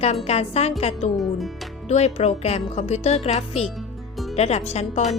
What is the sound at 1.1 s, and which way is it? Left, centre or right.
Speech, centre.